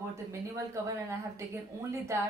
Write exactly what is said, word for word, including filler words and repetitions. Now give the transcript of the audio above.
About the minimal cover, and I have taken only that.